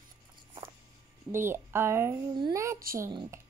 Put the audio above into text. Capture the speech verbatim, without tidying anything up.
They are matching.